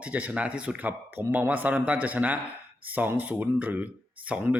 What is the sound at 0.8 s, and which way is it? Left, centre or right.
A man's voice, right.